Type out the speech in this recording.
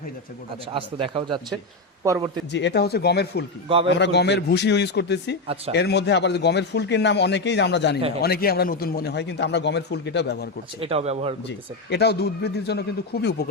যাচ্ছে গোটা। আচ্ছা, আস্তে দেখাও যাচ্ছে। পরবর্তী। জি, এটা হচ্ছে গমের ফুলকি। আমরা গমের ভুসি ইউজ করতেছি। আচ্ছা। এর মধ্যে আবার গমের ফুলকির নাম অনেকেই আমরা জানি না, অনেকেই আমরা নতুন মনে হয়, কিন্তু আমরা গমের ফুলকিটাও ব্যবহার করছি। এটাও ব্যবহার করতেছেন। এটাও দুধ বৃদ্ধির জন্য কিন্তু খুবই উপকারী।